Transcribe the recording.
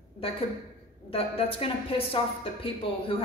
That's gonna piss off the people who